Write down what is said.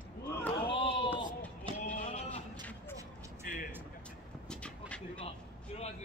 오. 대박. 들어가세요.